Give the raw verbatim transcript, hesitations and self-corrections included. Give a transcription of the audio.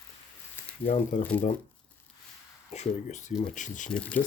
Şu yan tarafından şöyle göstereyim, açılışını yapacağız.